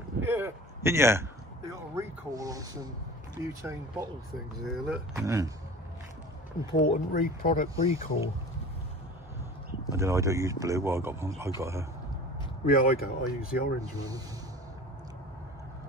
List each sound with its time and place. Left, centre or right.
0.2 s speech: centre
6.8 s speech: left
9.9 s speech: centre
12.6 s speech: left
13.7 s speech: centre